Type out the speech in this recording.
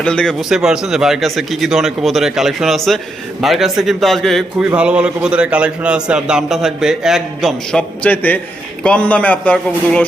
Title থেকে বুঝতে পারছেন যে ভাইয়ের কাছে কি কি ধরনের কবুতরের কালেকশন আছে। ভাইয়ের কাছে কিন্তু আজকে খুবই ভালো ভালো কবুতরের কালেকশন আছে, আর দামটা থাকবে একদম সবচাইতে কম দামে আপনার কবুতরগুলো।